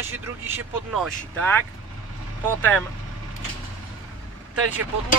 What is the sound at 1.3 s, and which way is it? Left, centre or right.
Speech, centre.